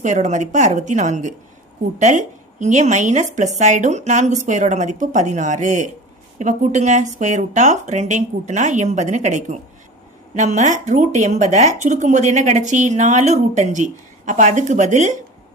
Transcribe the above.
ஸ்கொயரோட மதிப்பு 64 கூட்டல் இங்கே மைனஸ் பிளஸ் ஆயிடும், 4 ஸ்கொயரோட மதிப்பு 16. இப்போ கூட்டுங்க, square root of ரெண்டையும் கூட்டுனா 80ன்னு கிடைக்கும். நம்ம ரூட் 80 சுருக்கும் போது என்ன கிடைச்சி? 4 ரூட் 5. அப்ப அதுக்கு பதில்